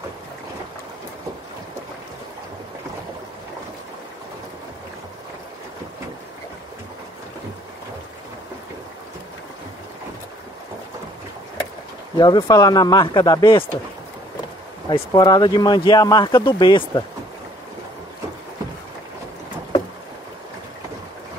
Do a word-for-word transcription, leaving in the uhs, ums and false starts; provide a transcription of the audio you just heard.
Já ouviu falar na marca da besta? A esporada de mandi é a marca do besta.